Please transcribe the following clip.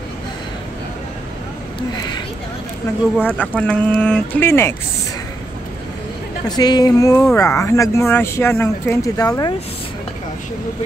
Nagbubuhat ako ng Kleenex. Kasi mura. Nagmura siya ng $20.